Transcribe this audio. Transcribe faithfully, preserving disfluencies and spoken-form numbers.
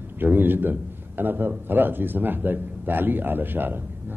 جميل جدا. أنا قرأت لسماحتك تعليق على شعرك.